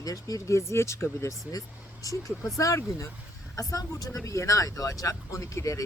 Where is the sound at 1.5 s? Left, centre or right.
Left.